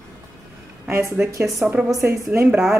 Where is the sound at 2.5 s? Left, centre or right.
Centre.